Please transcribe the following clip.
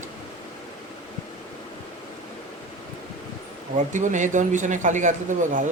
वरती पण हे दोन बिछाने खाली घातले तर बघ.